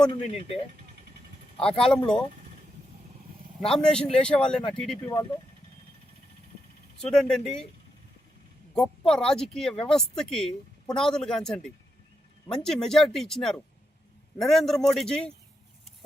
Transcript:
నుండి ఆ కాలంలో నామినేషన్లు వేసేవాళ్ళే నా టీడీపీ వాళ్ళు. చూడండి, గొప్ప రాజకీయ వ్యవస్థకి పునాదులు గాంచండి. మంచి మెజారిటీ ఇచ్చినారు నరేంద్ర మోడీజీ.